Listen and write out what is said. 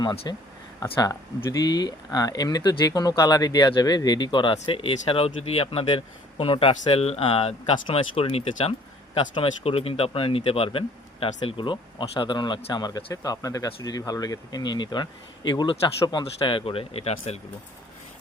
মাঝে। আচ্ছা, যদি এমনি তো যে কোনো কালারই দেওয়া যাবে, রেডি করা আছে। এছাড়াও যদি আপনাদের কোনো টার্সেল কাস্টমাইজ করে নিতে চান, কাস্টমাইজ করেও কিন্তু আপনারা নিতে পারবেন। টার্সেলগুলো অসাধারণ লাগছে আমার কাছে, তো আপনাদের কাছে যদি ভালো লেগে থাকে নিয়ে নিতে পারেন। এগুলো 450 টাকা করে এই টার্সেলগুলো।